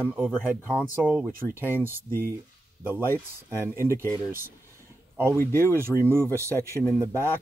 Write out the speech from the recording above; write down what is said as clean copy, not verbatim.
Overhead console, which retains the lights and indicators. All we do is remove a section in the back.